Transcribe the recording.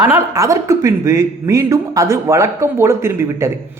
ஆனால் அதற்கு பின்பு மீண்டும் அது வழக்கம் போல திரும்பிவிட்டது.